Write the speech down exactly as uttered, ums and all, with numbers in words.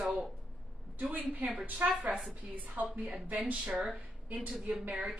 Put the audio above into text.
So doing Pampered Chef recipes helped me adventure into the American